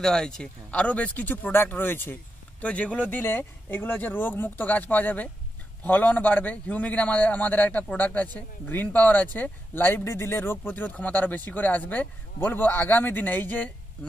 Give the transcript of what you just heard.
দেওয়া হয়েছে। আরও বেশ কিছু প্রোডাক্ট রয়েছে, তো যেগুলো দিলে এগুলো যে রোগ মুক্ত গাছ পাওয়া যাবে, ফলন বাড়বে। হিউমিক আমাদের একটা প্রোডাক্ট আছে, গ্রিন পাওয়ার আছে, লাইভ ডি দিলে রোগ প্রতিরোধ ক্ষমতা আরও বেশি করে আসবে। বলবো আগামী দিনে এই যে